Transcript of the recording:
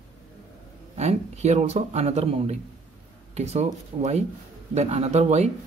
And here also another mountain. Okay, so Y, then another Y.